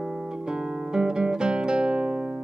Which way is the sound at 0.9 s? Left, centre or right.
Centre.